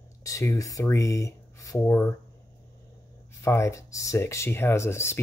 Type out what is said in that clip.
2, 3, 4, 5, 6. She has a speed